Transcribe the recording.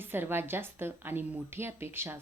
सर्वात जास्त आणि मोठी अपेक्षा.